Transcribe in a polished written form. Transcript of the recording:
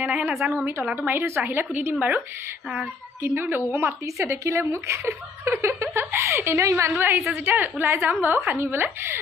নাহে নাজানো, আমি তলাটো মাৰি থৈছোঁ, আহিলে খুলি দিম বাৰু। কিন্তু মাতিছে দেখিলে মোক। এনেও ইমান দূৰ আহিছে যেতিয়া ওলাই যাম বাৰু সানিবলৈ।